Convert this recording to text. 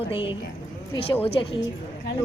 దేవి త్విషోజహి.